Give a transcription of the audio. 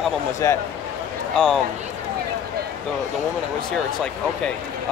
Problem was that the woman that was here, it's like, okay,